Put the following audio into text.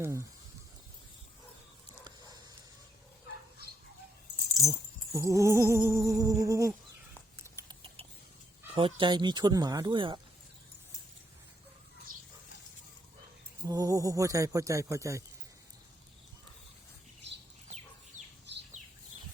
โอ้โห พอใจมีชนหมาด้วยอ่ะ โอ้พอใจพอใจพอใจ